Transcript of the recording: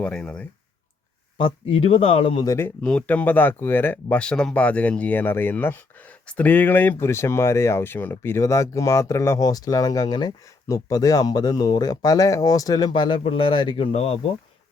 പറയുന്നത് 20 ആൾ മുതൽ 150 ആൾക്ക് വരെ ഭക്ഷണം പാചകം ചെയ്യാൻ അറിയുന്ന സ്ത്രീകളെയും പുരുഷന്മാരെയും ആവശ്യമുണ്ട്. ഇപ്പോൾ 20 ആൾക്ക് മാത്രമുള്ള ഹോസ്റ്റലാണെങ്കിൽ അങ്ങനെ 30, 50, 100 പല ഹോസ്റ്റലിലും പല പിള്ളേരായിരിക്കും ഉണ്ടാവും. അപ്പോൾ